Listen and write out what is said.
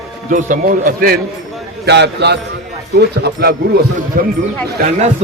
जो समोर असेल त्याचा तोच आपला गुरु असं समजून त्यांना.